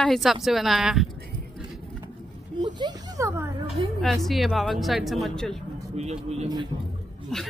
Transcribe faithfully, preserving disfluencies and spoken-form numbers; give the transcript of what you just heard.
हिसाब से बनाया। मुझे क्यों दबा रहे हो? ऐसी है बाबा की साइड से मत चल। पूजा पूजा।